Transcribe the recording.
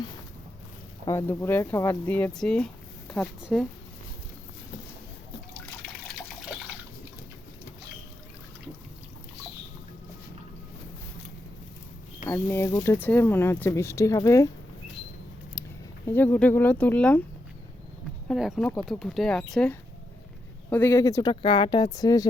আবার দুপুরের খাবার দিয়েছি, খাচ্ছে। আর মেঘ উঠেছে, মনে হচ্ছে বৃষ্টি হবে। এই যে ঘুঁটেগুলো তুললাম, আর এখনও কত ঘুঁটে আছে। ওদিকে কিছুটা কাঠ আছে।